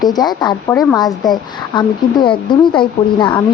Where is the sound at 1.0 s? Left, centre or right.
Centre.